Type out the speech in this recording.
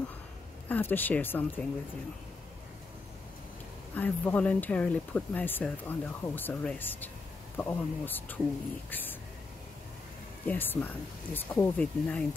I have to share something with you. I voluntarily put myself under house arrest for almost 2 weeks. Yes, man, it's COVID-19.